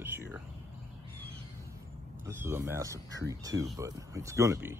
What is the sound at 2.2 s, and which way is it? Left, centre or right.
Speech, centre.